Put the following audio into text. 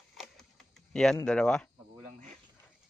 Yan, dalawa. Magulang na yun.